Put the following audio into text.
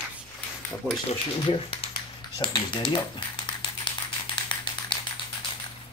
That boy's still shooting here. He's helping his daddy out.